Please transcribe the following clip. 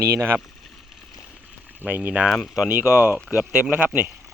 นี้นะครับ ไม่มีน้ำตอนนี้ก็เกือบเต็มแล้วครับนี่